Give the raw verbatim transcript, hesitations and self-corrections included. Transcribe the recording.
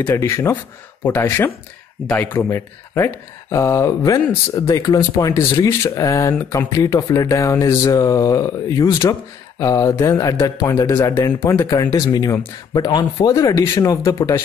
Addition of potassium dichromate, right? Uh, when the equivalence point is reached and complete of lead ion is uh, used up, uh, then at that point, that is at the end point, the current is minimum. But on further addition of the potassium